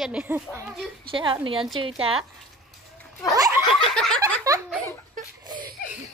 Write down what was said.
Sẽ nè ăn chưa cha.